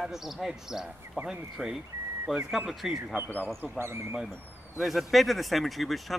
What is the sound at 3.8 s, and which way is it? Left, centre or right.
Speech, right.